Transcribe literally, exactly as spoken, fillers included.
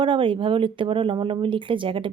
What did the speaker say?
পারো, আবার এইভাবেও লিখতে পারো। লম্বালম্বি লিখলে জায়গাটা।